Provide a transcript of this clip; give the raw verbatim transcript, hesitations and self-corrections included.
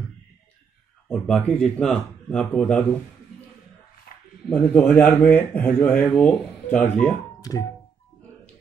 और बाकी जितना मैं आपको बता दूं, मैंने दो हज़ार में जो है वो चार्ज लिया। जी।